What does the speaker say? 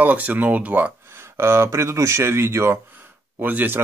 Galaxy Note 2. Предыдущее видео вот здесь.